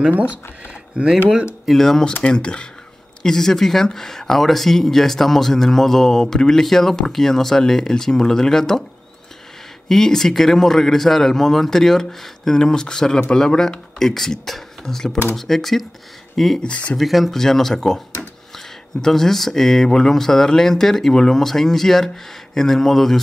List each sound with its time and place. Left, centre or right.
1.0 s speech: right
1.7 s speech: centre
2.3 s speech: centre
9.8 s speech: centre
16.5 s speech: left
16.9 s speech: centre